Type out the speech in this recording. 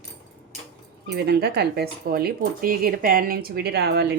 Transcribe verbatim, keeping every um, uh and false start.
ఈ విధంగా కలిపేసుకోవాలి. పూర్తిగా ఇది ప్యాన్ నుంచి విడి రావాలి.